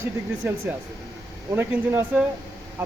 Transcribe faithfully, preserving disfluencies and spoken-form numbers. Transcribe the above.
Degree Celsius. অনেক engine আছে।